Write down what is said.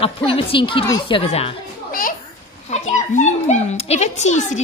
A pwy wyt ti'n cydweithio gyda? Ife ti sydd wedi